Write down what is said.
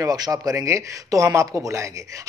Workshop करेंगे तो हम आपको बुलाएंगे।